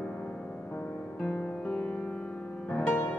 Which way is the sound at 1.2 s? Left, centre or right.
Left.